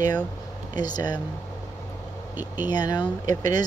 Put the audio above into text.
Do is, you know, if it is.